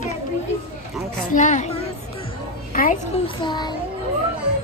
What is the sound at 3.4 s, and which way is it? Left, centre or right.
Speech, centre.